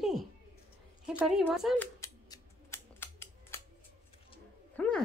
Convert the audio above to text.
Hey, buddy, you want some? Come on.